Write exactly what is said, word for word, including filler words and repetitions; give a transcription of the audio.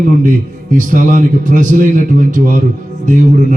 నుండి ఈ స్థలానికి ప్రజలైనటువంటి వారు దేవుడు.